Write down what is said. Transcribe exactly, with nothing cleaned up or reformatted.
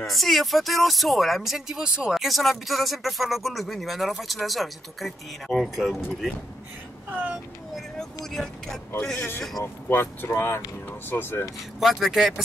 Sì, ho fatto, ero sola, mi sentivo sola, che sono abituata sempre a farlo con lui, quindi quando lo faccio da sola mi sento cretina. Comunque auguri. Amore, auguri anche a te. Oggi sono quattro anni, non so se... Quattro perché è